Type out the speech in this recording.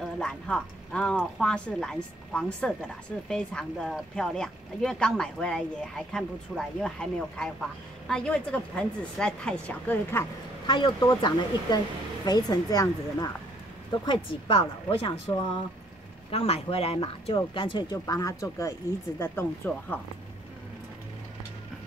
兰哈，然后花是蓝黄色的啦，是非常的漂亮。因为刚买回来也还看不出来，因为还没有开花。那因为这个盆子实在太小，各位看，它又多长了一根，肥成这样子，有没有？都快挤爆了。我想说，刚买回来嘛，就干脆就帮它做个移植的动作哈。